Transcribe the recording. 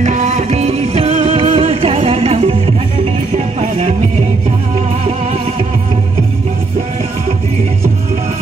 శరణం జగదీశ పరమేశ.